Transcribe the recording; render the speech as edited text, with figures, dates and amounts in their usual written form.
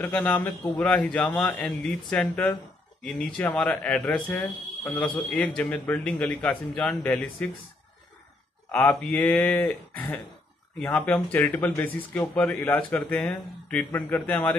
का नाम है कुबरा हिजामा and Leach centre. ये नीचे हमारा एड्रेस है 1501 जमीयत बिल्डिंग, गली कासिम जान, दिल्ली 6। आप ये यहाँ पे हम चैरिटेबल बेसिस के ऊपर इलाज करते हैं, ट्रीटमेंट करते हैं। हमारे।